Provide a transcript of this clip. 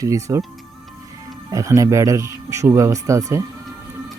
Resort. এখানে বেডের সুব্যবস্থা আছে।